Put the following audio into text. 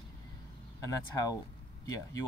And that's how, yeah, you